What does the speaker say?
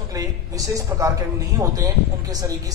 के लिए विशेष प्रकार के अंग नहीं होते हैं, उनके शरीर की।